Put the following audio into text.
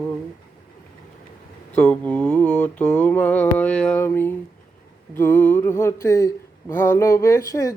তবুও তোমায় আমি দূর হতে ভালোবেসে।